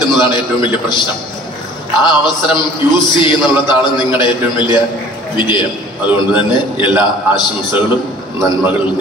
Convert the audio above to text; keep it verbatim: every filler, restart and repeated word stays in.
എന്നതാണ് ഏറ്റവും വലിയ പ്രശ്നം. ആ അവസരം യൂസ് ചെയ്യുന്നുള്ളതാണ് നിങ്ങളുടെ ഏറ്റവും വലിയ വിജയം. അതുകൊണ്ട് തന്നെ എല്ലാ ആശംസകളും നന്മകൾ.